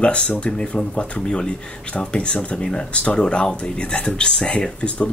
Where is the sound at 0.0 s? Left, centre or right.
Left.